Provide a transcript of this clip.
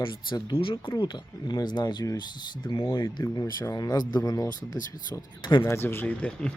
Кажуть, це дуже круто. Ми з Надією сидимо і дивимося, а у нас 90 десь відсотків. Надя вже йде.